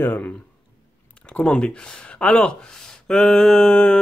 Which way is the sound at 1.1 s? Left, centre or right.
Centre.